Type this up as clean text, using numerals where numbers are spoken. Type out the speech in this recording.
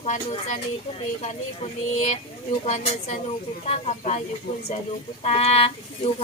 คานุจนีคุนีคานีคุนียูคานุสนุคุตาคปายุคุณสนุคุตายู